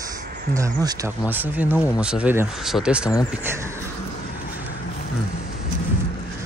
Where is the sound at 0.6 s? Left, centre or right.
Centre.